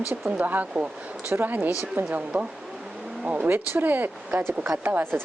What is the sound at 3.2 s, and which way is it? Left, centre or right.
Speech, right.